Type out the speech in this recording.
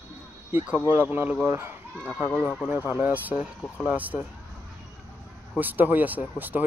কি খবৰ আপোনালোকৰ? আশা কৰোঁ সকলোৱে ভালে আছে, কুশলে আছে, সুস্থ হৈ আছে, সুস্থ হৈ।